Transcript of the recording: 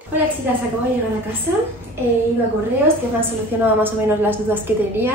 Hola chicas, acabo de llegar a casa, he ido a correos que me han solucionado más o menos las dudas que tenía.